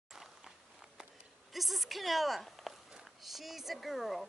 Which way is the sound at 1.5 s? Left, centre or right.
Centre.